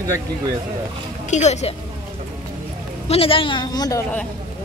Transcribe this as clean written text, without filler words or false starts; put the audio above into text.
কি গৈ আছে? কি কৈছে? মই নাজানো আৰু, মোৰ ডৰ লাগে।